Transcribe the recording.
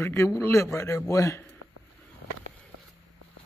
Pretty good lip right there, boy.